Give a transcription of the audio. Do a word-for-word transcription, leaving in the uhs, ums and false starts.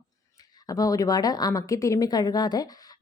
അപ്പോൾ ഒരുപാട് അമക്കി തിരുമ്മി കഴുകാതെ.